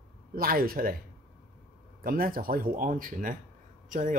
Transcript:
拉佢出嚟，咁咧就可以好安全咧，將呢個。